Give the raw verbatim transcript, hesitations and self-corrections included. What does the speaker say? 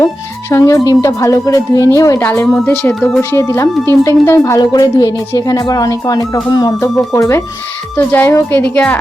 সঙ্গেও ডিমটা ভালো করে ধুয়ে নিয়ে ওই ডালের মধ্যে সেদ্ধ বসিয়ে দিলাম। ডিমটা কিন্তু আমি ভালো করে ধুয়ে নিয়েছি, এখানে আবার অনেকে অনেক রকম মন্তব্য করবে। তো যাই হোক, এদিকে।